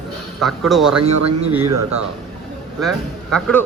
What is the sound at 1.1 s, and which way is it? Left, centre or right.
Speech, right.